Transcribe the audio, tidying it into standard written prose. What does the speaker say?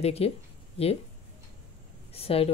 देखिए ये साइड।